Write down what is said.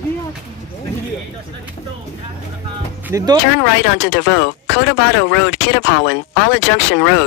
Dito. Turn right onto Davao, Cotabato Road, Kidapawan, Ala Junction Road.